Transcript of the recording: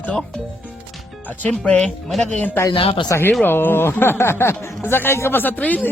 Ito. At siyempre, may naghihintay na pasahero. Sasakay ka ba sa train?